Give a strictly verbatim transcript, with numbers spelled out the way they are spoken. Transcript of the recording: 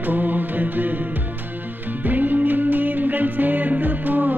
போகுது. விண்ணின் மீன்கள் சேர்ந்து போ.